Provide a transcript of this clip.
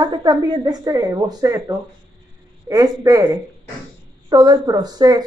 También de este boceto es ver todo el proceso.